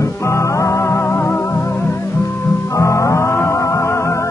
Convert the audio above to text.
Fly.